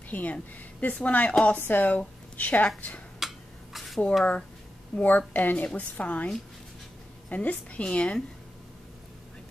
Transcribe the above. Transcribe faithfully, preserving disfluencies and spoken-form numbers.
Pan. This one I also checked for warp and it was fine. And this pan,